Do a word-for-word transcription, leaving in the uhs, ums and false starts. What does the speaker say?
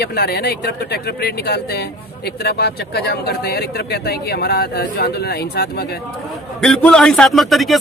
अपना रहे हैं ना, एक तरफ तो ट्रैक्टर परेड निकालते हैं, एक तरफ आप चक्का जाम करते हैं और एक तरफ कहते हैं कि हमारा जो आंदोलन अहिंसात्मक है। बिल्कुल अहिंसात्मक तरीके।